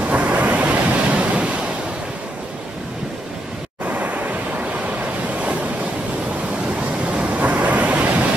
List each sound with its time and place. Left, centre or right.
0.0 s waves: right
3.8 s waves: right
6.8 s waves: right